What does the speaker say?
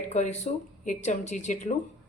કરીશું 1 ચમચી જેટલું.